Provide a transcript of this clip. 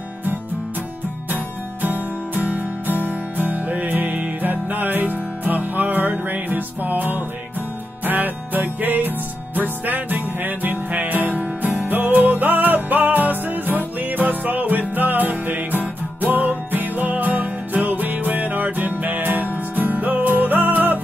Late at night, a hard rain is falling. At the gates, we're standing hand in hand. Though the bosses would leave us all with nothing, won't be long till we win our demands. Though the